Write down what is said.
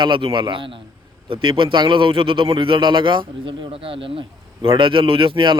आला तुम्हाला? नाही नाही. तर ते पण चांगलंच औषध होतं, पण रिझल्ट आला का? रिझल्ट एवढा काय आलेला नाही. घडाच्या लोजसनी आला.